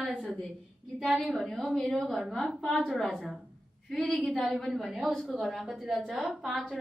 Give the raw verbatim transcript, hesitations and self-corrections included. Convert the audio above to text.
सोधे। गीताले भन्यो मेरो घरमा पाँचवटा छ। फेरि गीताले पनि भन्यो उसको घरमा कतिवटा छ? पाँचवटा।